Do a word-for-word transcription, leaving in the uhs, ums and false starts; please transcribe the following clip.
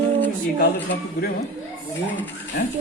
İyi kaldır, kulaklık duruyor mu? He?